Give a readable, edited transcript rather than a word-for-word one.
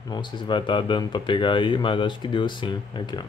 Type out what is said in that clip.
Não sei se vai estar dando pra pegar aí, mas acho que deu sim. Aqui, ó.